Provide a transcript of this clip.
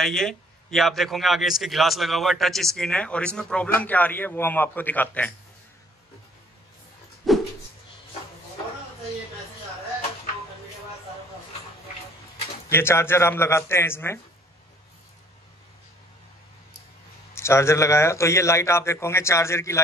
ये आप देखोगे आगे इसके गिलास लगा हुआ है, टच स्क्रीन है और इसमें प्रॉब्लम क्या आ रही है वो हम आपको दिखाते हैं। ये चार्जर हम लगाते हैं, इसमें चार्जर लगाया तो ये लाइट आप देखोगे चार्जर की लाइट।